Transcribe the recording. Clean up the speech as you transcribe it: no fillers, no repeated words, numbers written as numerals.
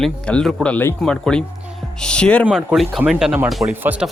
ಎಲ್ಲರೂ ಕೂಡ ಲೈಕ್ ಮಾಡ್ಕೊಳ್ಳಿ, ಶೇರ್ ಮಾಡ್ಕೊಳ್ಳಿ, ಕಮೆಂಟನ್ನು ಮಾಡ್ಕೊಳ್ಳಿ. First of